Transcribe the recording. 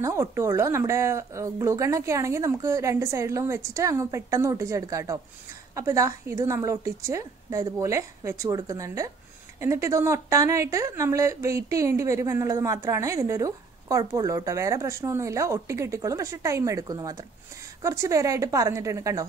ഒട്ടുള്ളൂ. നമ്മുടെ ഗ്ലൂ ഗണ്ണൊക്കെ ആണെങ്കിൽ നമുക്ക് രണ്ട് സൈഡിലും വെച്ചിട്ട് അങ്ങ് പെട്ടെന്ന് ഒട്ടിച്ചെടുക്കാം കേട്ടോ. അപ്പോൾ ഇതാ ഇത് നമ്മൾ ഒട്ടിച്ച് ഇതുപോലെ വെച്ച് കൊടുക്കുന്നുണ്ട്. എന്നിട്ട് ഇതൊന്ന് ഒട്ടാനായിട്ട് നമ്മൾ വെയിറ്റ് ചെയ്യേണ്ടി വരും എന്നുള്ളത് മാത്രമാണ് ഇതിന്റെ ഒരു കുഴപ്പമുള്ളൂ കേട്ടോ. വേറെ പ്രശ്നമൊന്നുമില്ല, ഒട്ടിക്കെട്ടിക്കോളും, പക്ഷെ ടൈം എടുക്കുന്നു മാത്രം. കുറച്ച് പേരായിട്ട് പറഞ്ഞിട്ടുണ്ട് കണ്ടോ.